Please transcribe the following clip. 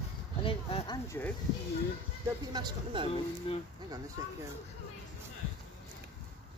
And then, Andrew, Yeah. Don't put your mask on at the moment. Oh, no. Hang on a second.